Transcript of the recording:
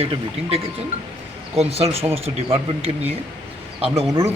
একটা মিটিং ডেকেছেন কনসার্ন সমস্ত ডিপার্টমেন্টকে নিয়ে। আমরা অনুরোধ।